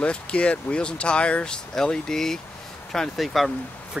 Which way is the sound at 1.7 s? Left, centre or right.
Centre.